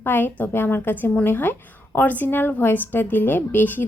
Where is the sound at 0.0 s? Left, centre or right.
Left.